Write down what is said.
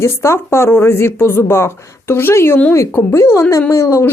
Дістав пару разів по зубах, то вже йому і кобила не мила.